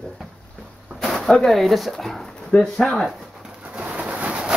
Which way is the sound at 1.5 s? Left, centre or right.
Centre.